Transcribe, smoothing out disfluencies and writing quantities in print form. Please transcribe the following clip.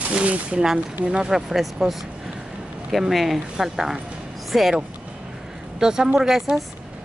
Y cilantro y unos refrescos que me faltaban. Cero. Dos hamburguesas.